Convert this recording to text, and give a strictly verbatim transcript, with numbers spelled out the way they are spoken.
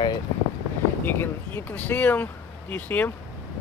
Alright. You can you can see him. Do you see him?